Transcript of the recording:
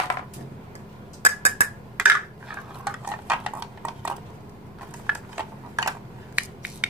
(no speech)